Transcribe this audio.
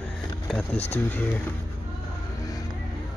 Got this dude here.